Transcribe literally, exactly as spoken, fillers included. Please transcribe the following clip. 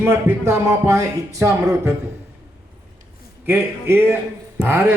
પિતામહ પાસે ઈચ્છા મૃત હતું કે એ ધારે.